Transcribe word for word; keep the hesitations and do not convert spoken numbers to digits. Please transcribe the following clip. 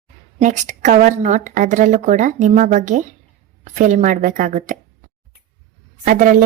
Next cover note, ಅದರಲ್ಲೂ ಕೂಡ ನಿಮ್ಮ ಬಗ್ಗೆ ಫಿಲ್ ಮಾಡಬೇಕಾಗುತ್ತೆ. ಅದರಲ್ಲಿ.